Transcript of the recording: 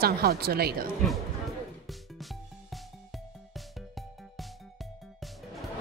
账号之类的。